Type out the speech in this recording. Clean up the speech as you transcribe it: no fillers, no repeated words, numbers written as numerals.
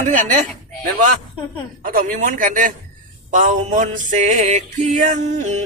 ด้วยกันเด้แม่นบ่ เอาต้องมีมนต์กันเด้เป่ามนต์เสกเพียง